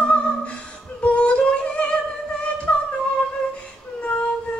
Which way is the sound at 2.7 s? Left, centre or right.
Left.